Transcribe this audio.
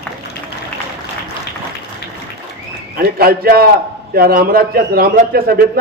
आणि कालच्या त्या रामराजच्या सभेत.